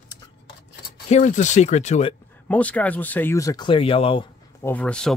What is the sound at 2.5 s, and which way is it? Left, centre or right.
Speech, centre.